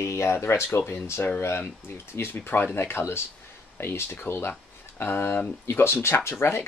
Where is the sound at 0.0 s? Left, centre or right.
Left.